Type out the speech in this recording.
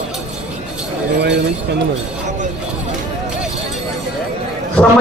25 నుంచి 19. సమయం.